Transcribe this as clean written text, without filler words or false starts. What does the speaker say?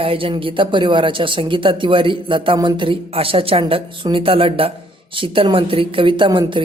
आयोजन गीता परिवाराच्या संगीता तिवारी, लता मंत्री, आशा चांडक, सुनीता लड्डा, शीतल मंत्री, कविता मंत्री.